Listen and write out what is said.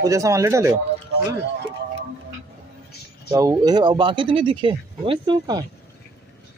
पूजा सामान ले डाले हो? हाँ। तो ये अब बाकी तो नहीं दिखे। वही तो का है।